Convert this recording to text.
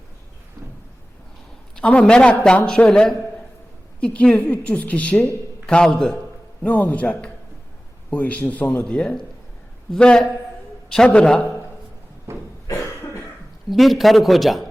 Ama meraktan şöyle 200-300 kişi kaldı. Ne olacak bu işin sonu diye. Ve çadıra bir karı koca.